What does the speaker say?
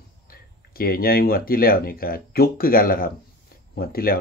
เจ๊ใหญ่งวดที่แล้วนี่ก็จุกคือกันล่ะครับ งวดที่แล้ว